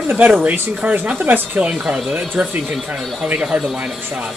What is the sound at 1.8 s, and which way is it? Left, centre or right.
Speech, centre.